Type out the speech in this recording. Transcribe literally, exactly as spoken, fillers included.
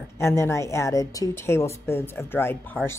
And then I added two tablespoons of dried parsley.